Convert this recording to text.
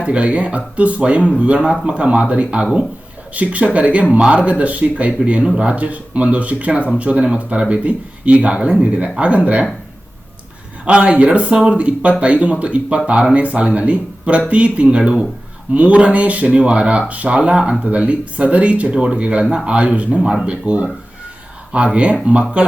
ವಿದ್ಯಾರ್ಥಿಗಳಿಗೆ 10 ಸ್ವಯಂ ವಿವರಣಾತ್ಮಕ ಮಾದರಿ ಹಾಗೂ ಶಿಕ್ಷಕರಿಗೆ ಮಾರ್ಗದರ್ಶಿ ಕೈಪಿಡಿಯನ್ನು ರಾಜ್ಯ ಒಂದು ಶಿಕ್ಷಣ ಸಂಶೋಧನೆ ಮತ್ತು ತರಬೇತಿ ಈಗಾಗಲೇ ನೀಡಿದೆ. ಹಾಗಂದ್ರೆ 2025 ಮತ್ತು 26ನೇ ಸಾಲಿನಲ್ಲಿ ಪ್ರತಿ ತಿಂಗಳು ಮೂರನೇ ಶನಿವಾರ ಶಾಲಾ ಹಂತದಲ್ಲಿ ಸದರಿ ಚಟುವಟಿಕೆಗಳನ್ನು ಆಯೋಜನೆ ಮಾಡಬೇಕು. ಹಾಗೆ ಮಕ್ಕಳ.